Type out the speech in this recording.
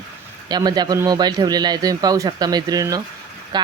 यामध्ये आपण मोबाईल ठेवलेला आहे, तुम्ही पाहू शकता मैत्रिणींनो.